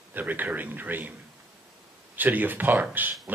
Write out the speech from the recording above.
The recurring dream. City of parks.